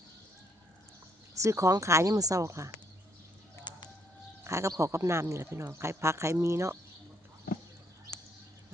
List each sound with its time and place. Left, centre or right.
1.4 s speech: right
3.6 s bird: left
4.4 s speech: right